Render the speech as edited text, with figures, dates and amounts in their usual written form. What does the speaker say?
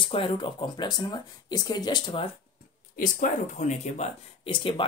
Square root of complex number. इसके just बाद square root होने के बाद इसके बाद।